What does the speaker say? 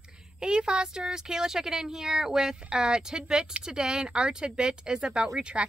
Hey Fosters, Kayla checking in here with a tidbit today, and our tidbit is about retractable.